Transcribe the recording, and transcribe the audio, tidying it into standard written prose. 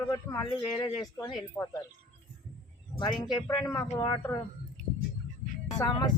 కొట్టి మళ్ళీ వేరే చేసుకొని వెళ్ళిపోతారు. మరి ఇంకెప్పుడండి మాకు వాటర్ సమస్య?